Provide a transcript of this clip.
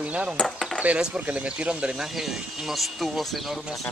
Arruinaron, pero es porque le metieron drenaje de unos tubos enormes.